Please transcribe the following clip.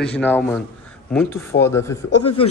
Original, mano. Muito foda, Fefe. Ô, Fefe,